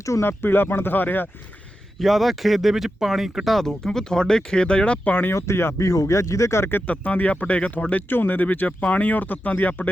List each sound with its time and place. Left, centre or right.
0.2 s speech: left
2.0 s speech: centre; by 5.3 s left
5.3 s speech: left
6.8 s speech: left
8.1 s speech: left